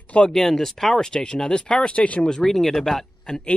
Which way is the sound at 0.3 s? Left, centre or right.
Centre.